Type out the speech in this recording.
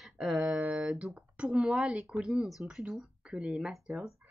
Donc pour moi, les Colleen, ils sont plus doux que les Masters.